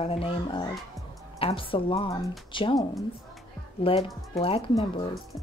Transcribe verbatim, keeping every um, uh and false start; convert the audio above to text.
By the name of Absalom Jones led black members.